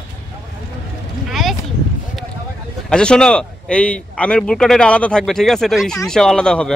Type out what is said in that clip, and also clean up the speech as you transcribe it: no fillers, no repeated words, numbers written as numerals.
আচ্ছা শোনো, এই আমের বুরকাটা এটা আলাদা থাকবে, ঠিক আছে? এটা হিসাব আলাদা হবে।